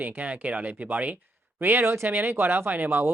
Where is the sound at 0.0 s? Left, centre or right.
Right.